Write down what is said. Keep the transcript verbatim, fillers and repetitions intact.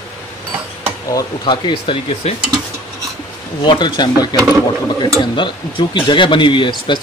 और उठा के इस तरीके से वाटर चैम्बर के अंदर, वाटर बकेट के अंदर जो कि जगह बनी हुई है स्पेशल।